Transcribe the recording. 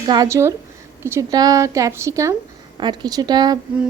গাজর, কিছুটা ক্যাপসিকাম আর কিছুটা।